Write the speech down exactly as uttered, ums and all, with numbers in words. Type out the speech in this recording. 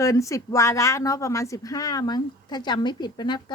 กินสิบวาระเนาะประมาณสิบห้ามั้งถ้าจำไม่ผิดไปนะ